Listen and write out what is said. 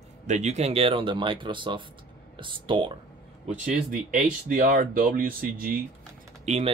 that you can get on the Microsoft Store, which is the HDRWCG Image